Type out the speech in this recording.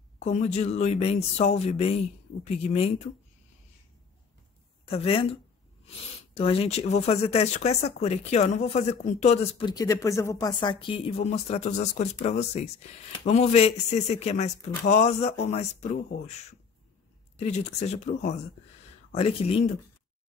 Como dilui bem, dissolve bem o pigmento. Tá vendo? Então, eu vou fazer teste com essa cor aqui, ó. Não vou fazer com todas, porque depois eu vou passar aqui e vou mostrar todas as cores pra vocês. Vamos ver se esse aqui é mais pro rosa ou mais pro roxo. Acredito que seja pro rosa. Olha que lindo.